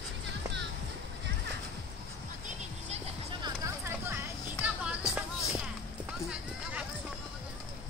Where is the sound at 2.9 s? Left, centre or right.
Right.